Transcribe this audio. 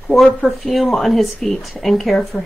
Pour perfume on his feet and care for